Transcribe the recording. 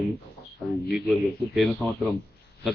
అది మీకు కూడా తెలుసు. పోయిన సంవత్సరం.